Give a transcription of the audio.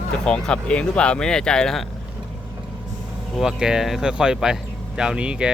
เจ้าของขับเองหรือเปล่าไม่แน่ใจนะฮะ เพราะว่าแกค่อยๆไป เจ้านี้แก